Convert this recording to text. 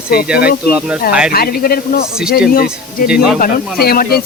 সেই জায়গায় তো আপনার ফায়ার ব্রিগেডের কোনো যে সিস্টেম, নিয়ম কানুন, সেই এমার্জেন্সি।